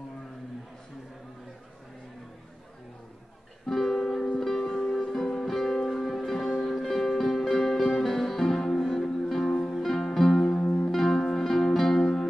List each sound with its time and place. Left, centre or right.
3.6 s music: centre
10.6 s music: left
10.9 s music: centre